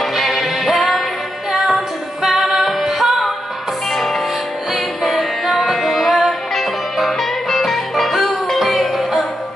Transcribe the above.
Down, down to the finer parts, leave me no other road. Glue me up.